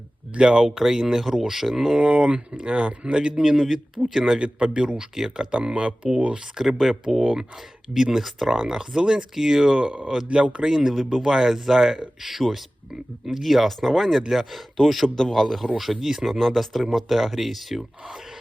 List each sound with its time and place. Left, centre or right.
0.3 s speech: right
0.7 s speech: centre
2.0 s speech: right; by 4.4 s centre
4.4 s speech: right
6.8 s speech: centre
7.2 s speech: right
7.9 s speech: centre
8.5 s speech: centre
9.7 s speech: right
10.6 s speech: centre
13.4 s speech: centre
15.0 s a man's voice: centre
15.8 s speech: centre